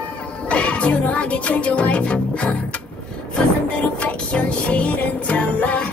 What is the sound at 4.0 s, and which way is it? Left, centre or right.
Music, left.